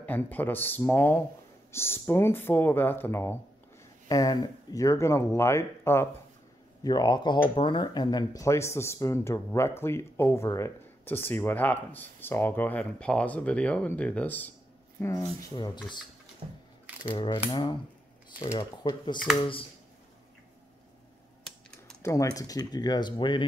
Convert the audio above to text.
And put a small spoonful of ethanol, and you're gonna light up your alcohol burner and then place the spoon directly over it to see what happens. So I'll go ahead and pause the video and do this. Actually, I'll just do it right now. Show you how quick this is. Don't like to keep you guys waiting.